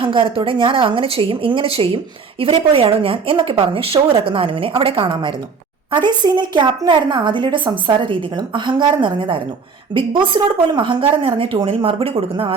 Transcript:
അഹങ്കാരത്തോടെ ഞാൻ അങ്ങനെ ചെയ്യും, ഇങ്ങനെ ചെയ്യും, ഇവരെ പോലെയാണോ ഞാൻ എന്നൊക്കെ പറഞ്ഞ് ഷോ ഇറക്കുന്ന അനുവിനെ അവിടെ കാണാമായിരുന്നു. അതേ സീനിൽ ക്യാപ്റ്റനായിരുന്ന ആദിലയുടെ സംസാര രീതികളും അഹങ്കാരം നിറഞ്ഞതായിരുന്നു. ബിഗ് ബോസിനോട് പോലും അഹങ്കാരം നിറഞ്ഞ ടോണിൽ മറുപടി കൊടുക്കുന്ന.